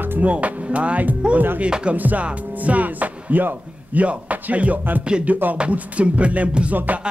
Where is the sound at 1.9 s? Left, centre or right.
Right.